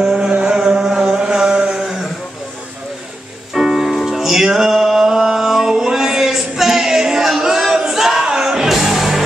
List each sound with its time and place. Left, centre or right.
0.0 s vehicle: centre
0.3 s chant: centre
3.5 s music: centre